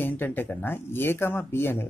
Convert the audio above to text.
ఏంటంటే కన్నా ఏ comma B అనే.